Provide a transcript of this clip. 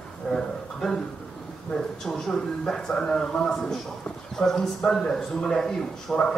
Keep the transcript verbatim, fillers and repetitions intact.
قبل التوجه للبحث عن مناصب الشغل. فبالنسبه لزملائي وشركائي.